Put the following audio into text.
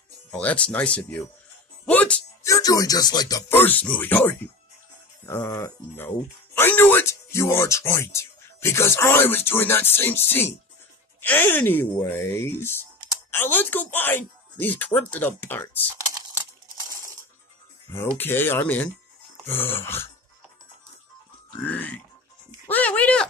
Oh, that's nice of you. What? You're doing just like the first movie, are you? No. I knew it! You are trying to, because I was doing that same scene. Anyways, let's go find these Kryptodon parts. Okay, I'm in. Ugh. Wait up!